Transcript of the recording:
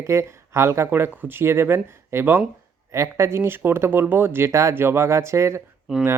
হালকা করে খুঁচিয়ে দেবেন। এবং একটা জিনিস করতে বলবো, যেটা জবা গাছের।